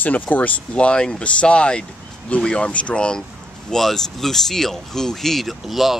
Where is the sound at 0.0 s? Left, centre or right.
Left.